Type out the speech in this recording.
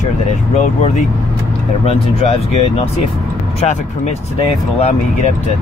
Sure that it's roadworthy, that it runs and drives good, and I'll see if traffic permits today, if it'll allow me to get up to